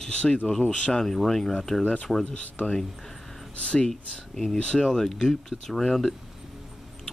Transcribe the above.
You see those little shiny ring right there? That's where this thing seats, and you see all that goop that's around it?